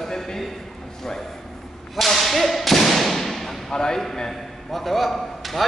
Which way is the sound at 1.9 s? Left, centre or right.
Centre.